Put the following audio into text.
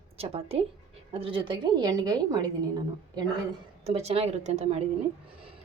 ಚಪಾತಿ, ಅದ್ರ ಜೊತೆಗೆ ಎಣ್ಗಾಯಿ ಮಾಡಿದ್ದೀನಿ ನಾನು. ಎಣ್ಗಾಯಿ ತುಂಬ ಚೆನ್ನಾಗಿರುತ್ತೆ ಅಂತ ಮಾಡಿದ್ದೀನಿ.